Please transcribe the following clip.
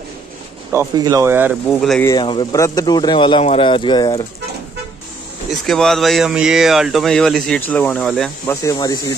Toffee खिलाओ यार, भूख लगी है यहाँ पे, व्रत टूटने वाला हमारा आज का यार। इसके बाद भाई हम ये आल्टो में ये वाली सीट्स लगवाने वाले हैं, बस ये हमारी सीट।